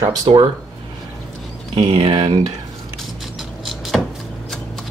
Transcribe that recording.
Trap Store, and